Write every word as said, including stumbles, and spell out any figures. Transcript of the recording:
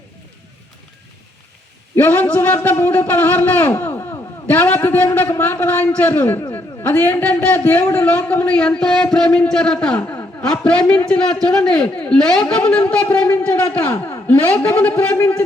యోహాను సువార్త మూడు పదహారులో దేవాతి దేవుడు ఒక మాట రాయించారు. అది ఏంటంటే, దేవుడు లోకమును ఎంతో ప్రేమించారట. ఆ ప్రేమించిన, చూడండి, లోకమును ఎంతో ప్రేమించాడట. లోకమును ప్రేమించిన.